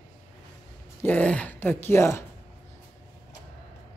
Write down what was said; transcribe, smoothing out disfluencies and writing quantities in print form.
Tá aqui a.